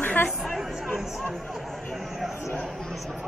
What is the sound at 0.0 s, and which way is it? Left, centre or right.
Chatter, left.